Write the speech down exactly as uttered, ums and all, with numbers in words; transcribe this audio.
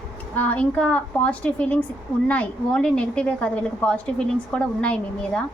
ఇంకా positive feelings ఉన్నాయి, only నెగిటివే కాదు, వీళ్ళకి పాజిటివ్ ఫీలింగ్స్ కూడా ఉన్నాయి మీ మీద.